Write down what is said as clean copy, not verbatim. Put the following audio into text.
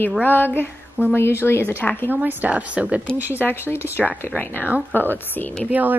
Rug. Luma usually is attacking all my stuff, so good thing she's actually distracted right now. But let's see, maybe I'll